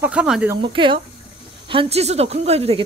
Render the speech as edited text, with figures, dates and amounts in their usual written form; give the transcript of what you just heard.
빡하면 안 돼. 넉넉해요. 한 치수 더 큰 거 해도 되겠다.